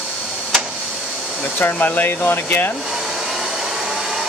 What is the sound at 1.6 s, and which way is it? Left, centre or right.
Speech, left.